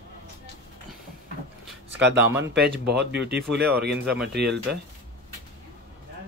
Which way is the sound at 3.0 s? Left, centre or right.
Right.